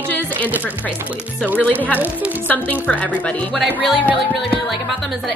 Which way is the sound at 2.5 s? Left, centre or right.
Left.